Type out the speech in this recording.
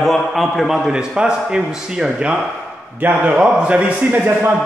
Avoir amplement de l'espace et aussi un grand garde-robe. Vous avez ici immédiatement